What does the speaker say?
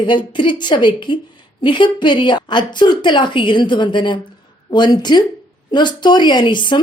திருச்சபைக்கு மிகப்பெரிய அச்சுறுத்தலாக இருந்து வந்தன. ஒன்று நெஸ்தோரியானிசம்.